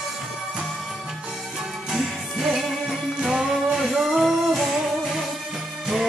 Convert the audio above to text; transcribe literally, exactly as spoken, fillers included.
幾千の。